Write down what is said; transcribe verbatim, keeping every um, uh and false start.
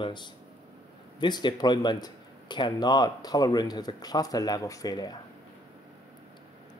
This deployment cannot tolerate the cluster level failure.